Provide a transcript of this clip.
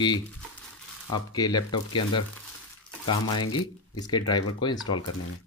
कि आपके लैपटॉप के अंदर काम आएंगी इसके ड्राइवर को इंस्टॉल करने में।